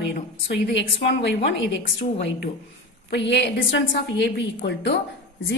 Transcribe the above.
வேணும். ஸோ இது x1 y1, இது x2 y2. இப்போ distance of AB equal to